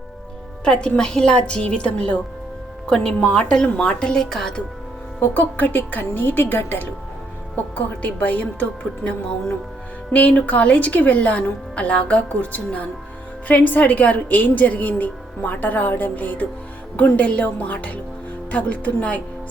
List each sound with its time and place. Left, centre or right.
0.6 s a woman's voice: centre
5.2 s a woman's voice: left
7.5 s a woman's voice: left